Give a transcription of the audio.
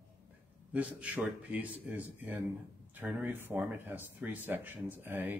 This short piece is in ternary form. It has three sections, A,